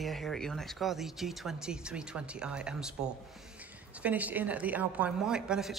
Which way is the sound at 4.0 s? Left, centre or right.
Centre.